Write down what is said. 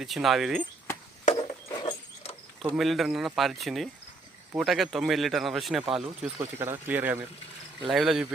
ఇచ్చింది ఆవిది. 9 లీటర్ల పాలు ఇచ్చింది. పూటకే 9 లీటర్ల వచ్చినాయి పాలు. చూసుకోవచ్చు ఇక్కడ క్లియర్గా మీరు లైవ్లో చూపి.